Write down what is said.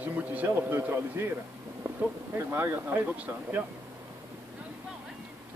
Je moet jezelf neutraliseren. Toch? Kijk maar, hij gaat nou erop staan. Ja.